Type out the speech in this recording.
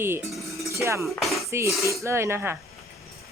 เชื่อมซี่ติดเลยนะคะ